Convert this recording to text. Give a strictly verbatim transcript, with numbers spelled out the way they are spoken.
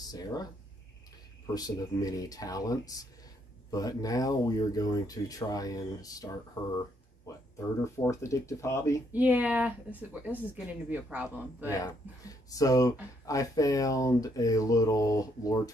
Sarah, person of many talents. But now we are going to try and start her, what, third or fourth addictive hobby? Yeah, this is, this is getting to be a problem. But Yeah. So I found a little Lord.